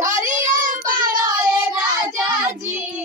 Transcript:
करिए बड़े राजा जी।